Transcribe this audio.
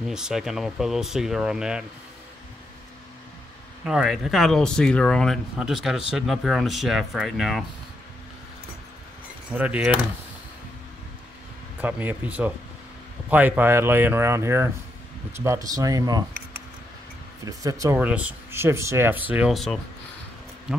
Give me a second, I'm gonna put a little sealer on that. Alright, I got a little sealer on it. I just got it sitting up here on the shelf right now. What I did, cut me a piece of a pipe I had laying around here. It's about the same, it fits over this shift shaft seal, so I'm